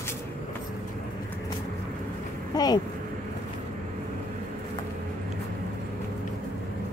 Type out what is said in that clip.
Hey.